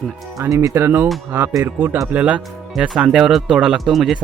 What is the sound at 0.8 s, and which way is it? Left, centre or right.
Speech, right.